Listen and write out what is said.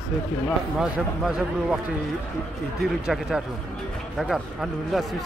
لكن ما جبروا وقت يديروا الجاكيتاتهم. Regarde، عندهم الناس.